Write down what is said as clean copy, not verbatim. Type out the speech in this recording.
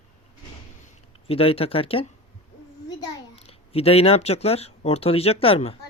Vidayı takarken? Vidaya. Vidayı ne yapacaklar? Ortalayacaklar mı?